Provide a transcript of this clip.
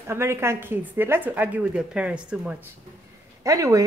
American kids, they like to argue with their parents too much. Anyway.